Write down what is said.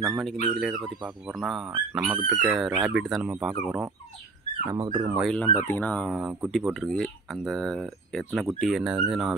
நம்ம இன்றைக்கி இந்த வீடியோவில் எதை பற்றி பார்க்க போகிறோம்னா, நம்மக்கிட்ட இருக்க ரேபிட் தான் நம்ம பார்க்க போகிறோம். நம்மக்கிட்ட இருக்க முயல்லாம் பார்த்தீங்கன்னா குட்டி போட்டிருக்கு. அந்த எத்தனை குட்டி என்னன்னு நான்.